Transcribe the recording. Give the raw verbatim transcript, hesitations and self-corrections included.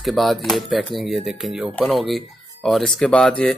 इसके बाद ये पैकेजिंग ये देखें ये ओपन हो गई और इसके बाद ये।